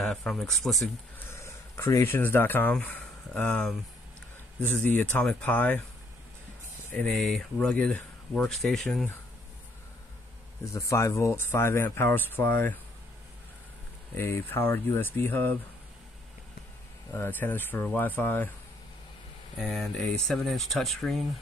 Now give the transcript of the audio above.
From explicitcreations.com. This is the AtomicPi in a rugged workstation. This is a 5 volt, 5 amp power supply, a powered USB hub, antennas for Wi-Fi, and a 7-inch touchscreen.